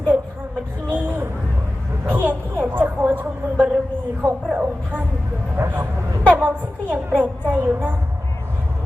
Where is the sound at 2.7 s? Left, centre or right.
Right.